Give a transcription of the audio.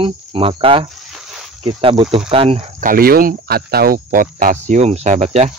maka kita butuhkan kalium atau potasium sahabat ya.